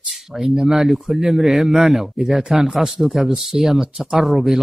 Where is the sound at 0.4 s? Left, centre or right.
Centre.